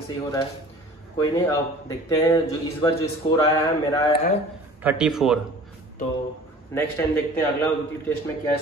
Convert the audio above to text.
से ही हो रहा है। कोई नहीं, अब देखते हैं जो इस बार जो स्कोर आया है मेरा आया है 34। तो नेक्स्ट टाइम देखते हैं अगला वीकली टेस्ट में क्या।